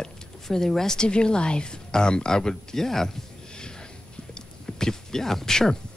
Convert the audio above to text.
For the rest of your life. I would, yeah. Yeah, sure.